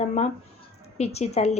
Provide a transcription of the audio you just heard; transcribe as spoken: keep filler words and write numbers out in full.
పిచ్చి తల్లి.